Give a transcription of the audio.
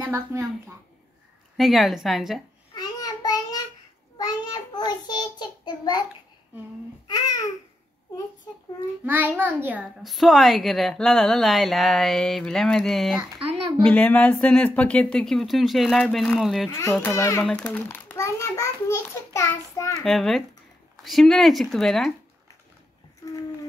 Bakmıyorum ki. Ne geldi sence? Anne bana bu şey çıktı bak. Aa, ne çıkmış? Maymun diyorum. Su aygırı. La la la lay lay. Bilemedin. Ya anne bu. Bilemezseniz paketteki bütün şeyler benim oluyor. Çikolatalar bana kalıyor. Bana bak ne çıktı aslan. Evet. Şimdi ne çıktı Beren?